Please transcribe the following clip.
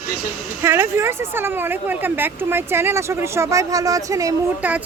Hello viewers, আসসালামু আলাইকুম, welcome back to my channel. আশা করি সবাই ভালো আছেন। এই মুহূর্তে আছি।